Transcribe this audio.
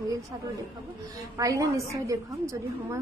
চাদৰ দেখুৱাব পাৰিলে নিশ্চয় দেখুৱাম, যদি সময়।